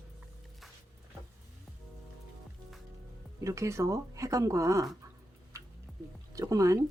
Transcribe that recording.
이렇게 해서 해감과 조그만